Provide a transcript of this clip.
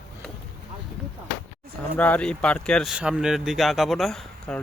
আমরা আর এই পার্কের সামনের দিকে আগাবো না, কারণ।